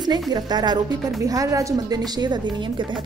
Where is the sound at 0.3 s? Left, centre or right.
Centre.